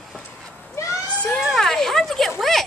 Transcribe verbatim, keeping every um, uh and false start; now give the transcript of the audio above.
Sarah, how did you get wet?